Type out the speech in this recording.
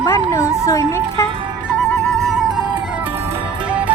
บ้านหนูสวยไหมคะ?